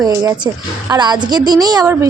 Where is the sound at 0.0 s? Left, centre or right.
Centre.